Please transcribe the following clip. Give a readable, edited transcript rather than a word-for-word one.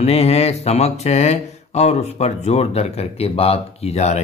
है, समक्ष है और उस पर जोर दर करके बात की जा रही।